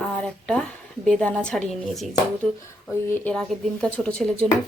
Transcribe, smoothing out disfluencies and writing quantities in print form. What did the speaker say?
আর একটা বেদানা ছাড়িয়ে নিয়েছি, যেহেতু ওই এর আগের দিনকার ছোটো ছেলের জন্য।